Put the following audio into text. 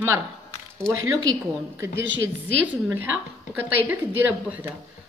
أحمر، هو حلو كيكون، كديري شوية الزيت والملحه وكطيبيه، كديرها بوحدها.